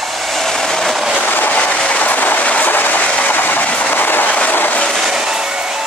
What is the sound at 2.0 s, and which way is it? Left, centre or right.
Train, left.